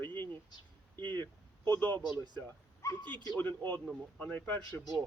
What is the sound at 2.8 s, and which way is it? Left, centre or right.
Speech, left.